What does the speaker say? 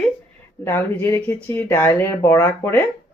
ডাল ভিজিয়ে রেখেছি, ডালের বড়া করে।